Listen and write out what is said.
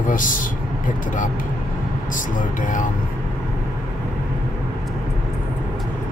Us, picked it up, slowed down.